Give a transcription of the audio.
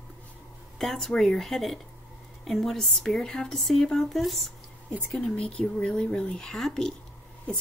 That's where you're headed. And what does Spirit have to say about this? It's going to make you really, really happy. It's